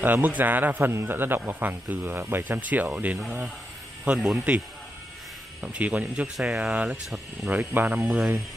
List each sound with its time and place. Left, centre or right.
0.0 s a man's voice: right